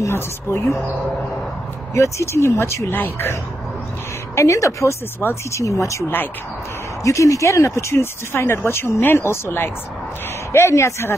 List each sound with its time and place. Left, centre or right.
0.0 s speech: left
2.0 s speech: left
2.9 s speech: left
4.4 s speech: left